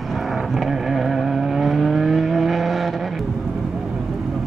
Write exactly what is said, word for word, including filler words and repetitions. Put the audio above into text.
(no speech)